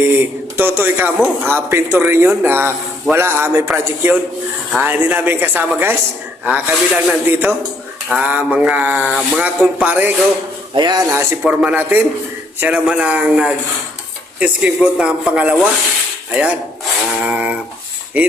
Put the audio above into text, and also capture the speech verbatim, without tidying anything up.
Totoy Kamo, ah, pintor rin yun. Ah, wala, ah, may project yun. Ah, hindi namin kasama, guys. Ah, kami lang nandito. Ah, mga mga kumpare ko. Ayan, ah, si Forma natin. Siya naman ang nag skim coat ng pangalawa. Ayan. Ah,